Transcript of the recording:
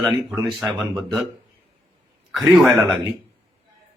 आणि फडणवीस साहेबांबद्दल खरी व्हायला लागली.